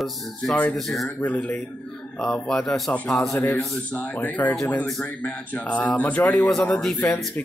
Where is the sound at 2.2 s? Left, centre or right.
Centre.